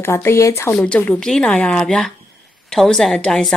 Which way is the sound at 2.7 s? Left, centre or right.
Left.